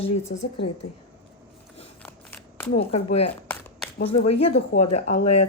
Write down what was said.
Жриця закритий. Ну, как бы, можливо, є доходи, але.